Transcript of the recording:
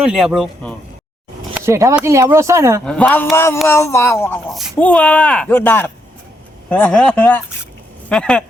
લેબડો. શેઠામાંથી લેબડો છે ને. વાહ વાહ વાહ વાહ વાહ વાહ. હું વાવા. જોરદાર.